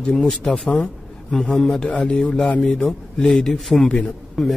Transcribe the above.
Moustapha Mouhammad Aliou, laamiɗo leydi Fumbina.